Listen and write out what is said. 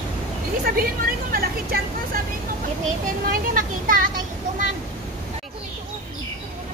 Sabihin mo rin kung malaki tiyan ko, sabihin mo. Ipitin mo, hindi makita kay ito man.